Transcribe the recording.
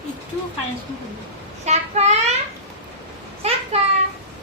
একটু খাই। সাফা, সাফা।